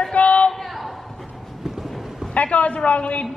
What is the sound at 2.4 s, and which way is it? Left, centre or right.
Speech, left.